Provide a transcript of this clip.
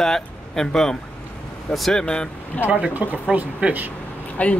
That and boom. That's it, man. You tried to cook a frozen fish. I didn't.